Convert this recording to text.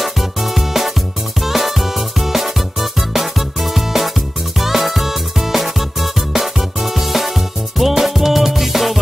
Popotito.